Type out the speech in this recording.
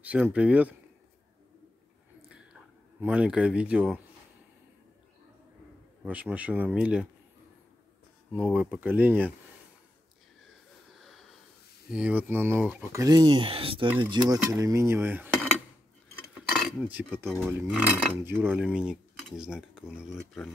Всем привет! Маленькое видео. Ваша машина Мили. Новое поколение. И вот на новых поколений стали делать алюминиевые. Ну, типа того алюминий, там дюралюминий, не знаю, как его назвать правильно.